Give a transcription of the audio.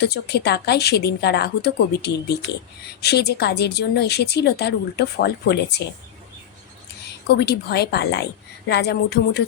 চক্ষে তাকায় সেদিনকার আহুত কবিটির দিকে। সে যে কাজের জন্য এসেছিল তার উল্টো ফল ফলেছে। কবিটি ভয়ে পালায়। রাজা মুঠো মুঠো।